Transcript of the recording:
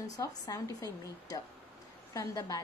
Of 75 meter from the.